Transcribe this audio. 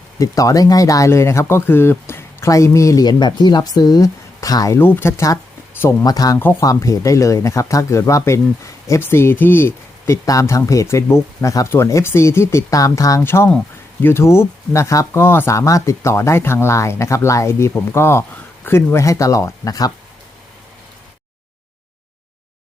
ติดต่อได้ง่ายดายเลยนะครับ ก็คือใครมีเหรียญแบบที่รับซื้อถ่ายรูปชัดๆ ส่งมาทางข้อความเพจได้เลยนะครับ ถ้าเกิดว่าเป็น FC ที่ติดตามทางเพจ Facebook นะครับ ส่วน FC ที่ติดตามทางช่อง YouTube นะครับ ก็สามารถติดต่อได้ทาง Line นะครับ Line ID ผมก็ขึ้นไว้ให้ตลอดนะครับ